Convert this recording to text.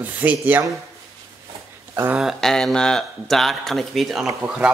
VTM. En daar kan ik meedoen aan een programma.